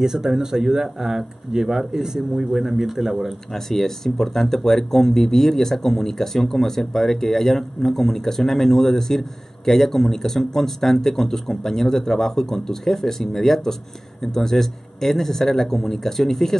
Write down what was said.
Y eso también nos ayuda a llevar ese muy buen ambiente laboral. Así es, es importante poder convivir y esa comunicación, como decía el padre, que haya una comunicación a menudo, es decir, que haya comunicación constante con tus compañeros de trabajo y con tus jefes inmediatos. Entonces, es necesaria la comunicación. Y fíjese